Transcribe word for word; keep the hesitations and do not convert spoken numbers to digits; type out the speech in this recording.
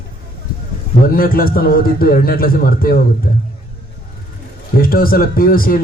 ಒಂದನೇ ಕ್ಲಾಸ್ನಲ್ಲಿ ಓದಿದ್ದು ಎರಡನೇ ಕ್ಲಾಸಿಗೆ ಮರ್ತೇ ಹೋಗುತ್ತೆ. ಎಷ್ಟೋ ಸಲ ಪಿ ಯು ಸಿಯಲ್ಲಿ.